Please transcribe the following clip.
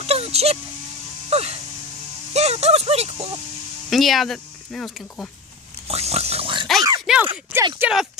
On a chip. Oh, yeah, that was pretty cool. Yeah, that was kind of cool. Hey, no! Get off!